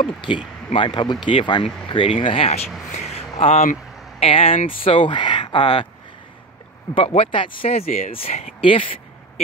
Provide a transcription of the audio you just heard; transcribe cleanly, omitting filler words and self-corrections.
Public key, my public key if I'm creating the hash. But what that says is, if